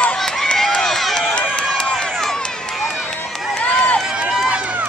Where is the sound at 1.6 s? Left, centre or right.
Centre.